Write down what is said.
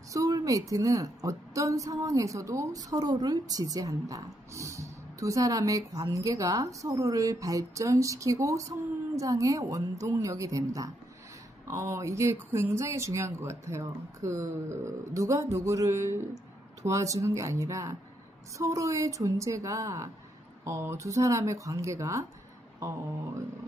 소울메이트는 어떤 상황에서도 서로를 지지한다. 두 사람의 관계가 서로를 발전시키고 성장의 원동력이 된다. 이게 굉장히 중요한 것 같아요. 누가 누구를 도와주는 게 아니라 서로의 존재가 두 사람의 관계가